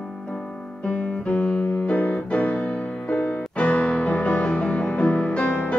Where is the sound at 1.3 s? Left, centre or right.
Left.